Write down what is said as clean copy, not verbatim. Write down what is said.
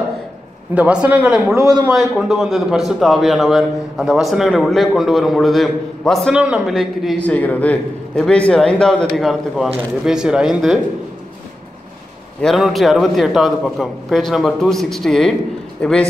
இந்த வசனங்களை முழுவதுமாய் கொண்டு வந்தது பரிசுத்த ஆவியானவர். அந்த வசனங்களை உள்ளே கொண்டு வரும் பொழுது வசனம் நம்மிலே கிரியை செய்கிறது. எபேசியர் 5வது அதிகாரத்துக்கு வாங்க. எபேசியர் 5 268வது பக்கம், பேஜ் நம்பர் 268. எபேசியர்.